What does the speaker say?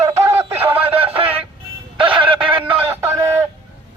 পরবর্তী সময় দেখছি দেশের বিভিন্ন স্থানে।